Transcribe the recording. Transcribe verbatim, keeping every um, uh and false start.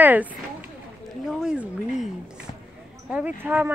He always leaves. Every time.